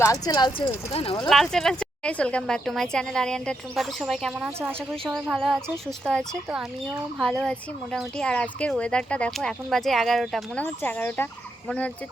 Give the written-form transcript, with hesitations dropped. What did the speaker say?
লালচে লালচে হয়েছে, তাই না বলো? লালচে লালচে। Guys, welcome back to my channel আরিয়ানটা টুম্পাতে। সবাই কেমন আছো? আশা করি সবাই ভালো আছে, সুস্থ আছে। তো আমিও ভালো আছি মোটামুটি। আর আজকের ওয়েদারটা দেখো, এখন বাজে 11টা, মনে হচ্ছে 11টা, মনে হচ্ছে।